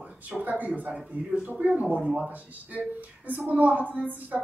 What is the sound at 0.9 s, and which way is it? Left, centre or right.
A woman's voice, right.